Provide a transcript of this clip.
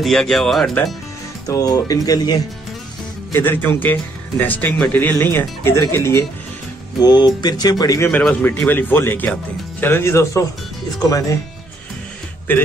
दिया गया हुआ अंडा। तो इनके लिए इधर क्योंकि नेस्टिंग मटेरियल नहीं है, इधर के लिए वो पिरचें पड़ी हुई है मेरे पास मिट्टी वाली, वो लेके आते हैं। चलो जी दोस्तों, इसको मैंने।